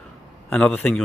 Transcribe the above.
Another thing you'll